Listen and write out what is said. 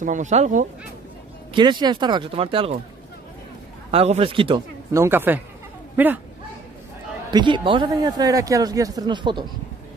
Tomamos algo. ¿Quieres ir a Starbucks a tomarte algo? Algo fresquito, no un café. Mira. Piki, vamos a venir a traer aquí a los guías a hacernos fotos.